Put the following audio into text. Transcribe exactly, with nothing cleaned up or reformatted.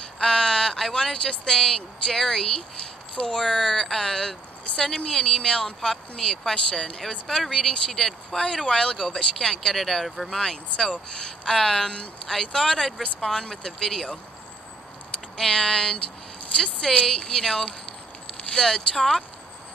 Uh, I want to just thank Jerry for uh, sending me an email and popping me a question. It was about a reading she did quite a while ago, but she can't get it out of her mind. So um, I thought I'd respond with a video and just say, you know, the top